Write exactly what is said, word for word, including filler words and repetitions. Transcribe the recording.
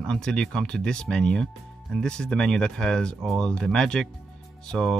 Until you come to this menu, and this is the menu that has all the magic. So.